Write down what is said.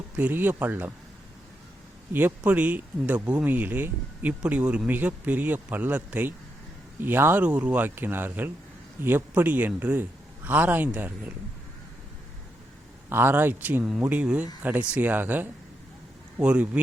பெரிய பள்ளம். எப்படி இந்த பூமியிலே இப்படி ஒரு மிகப்பெரிய பள்ளத்தை யார் உருவாக்கினார்கள், எப்படி என்று ஆராய்ந்தார்கள். ஆராய்ச்சியின் முடிவு கடைசியாக ஒரு.